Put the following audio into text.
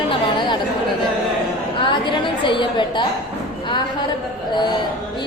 നടക്കുന്നത്. ആഗിരണം ചെയ്യപ്പെട്ട ആഹാര.